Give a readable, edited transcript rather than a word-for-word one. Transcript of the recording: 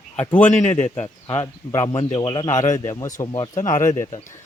आठवणीने देतात. हा ब्राह्मण देवाला नारळ द्या, मग सोमवारचा नारळ देतात.